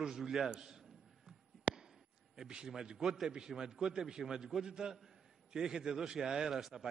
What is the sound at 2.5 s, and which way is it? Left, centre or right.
A man's voice, right.